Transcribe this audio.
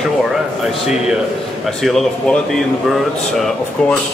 Sure, I see a lot of quality in the birds. Of course.